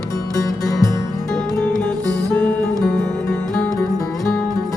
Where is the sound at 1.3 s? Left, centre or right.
Centre.